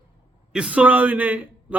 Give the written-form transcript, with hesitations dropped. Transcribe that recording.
ഇസ്രാവിനെ.